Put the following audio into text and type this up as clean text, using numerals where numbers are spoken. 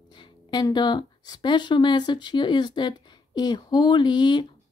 And the special message here is that a holy